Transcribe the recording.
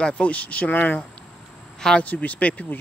Like, folks should learn how to respect people.